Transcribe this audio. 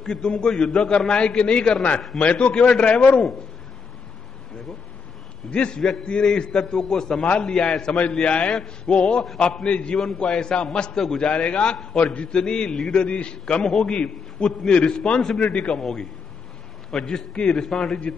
कि तुमको युद्ध करना है कि नहीं करना है, मैं तो केवल ड्राइवर हूं। देखो, जिस व्यक्ति ने इस तत्व को संभाल लिया है, समझ लिया है, वो अपने जीवन को ऐसा मस्त गुजारेगा। और जितनी लीडरशिप कम होगी उतनी रिस्पॉन्सिबिलिटी कम होगी, और जिसकी रिस्पॉन्सिबिलिटी।